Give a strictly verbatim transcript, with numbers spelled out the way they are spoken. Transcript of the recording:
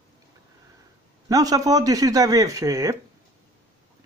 Now suppose this is the wave shape.